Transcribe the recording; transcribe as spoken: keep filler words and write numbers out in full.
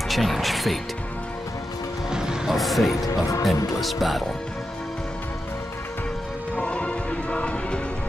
Change fate. A fate of endless battle.